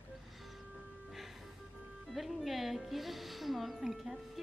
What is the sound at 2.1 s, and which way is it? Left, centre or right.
Speech, centre.